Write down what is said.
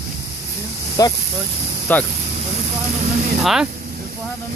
Так? Так. Ви погано заміряли. А? Ви погано.